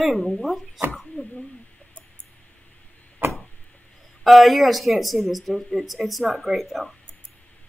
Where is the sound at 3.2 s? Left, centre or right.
Right.